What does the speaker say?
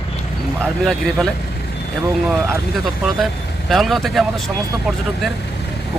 আর্মিরা ঘিরে ফেলে এবং আর্মিদের তৎপরতায় পেহেলগাঁও থেকে আমাদের সমস্ত পর্যটকদের।